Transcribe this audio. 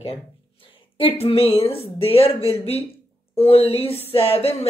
It means there will be only 7